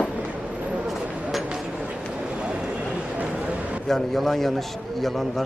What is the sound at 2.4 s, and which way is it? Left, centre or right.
Vehicle, centre.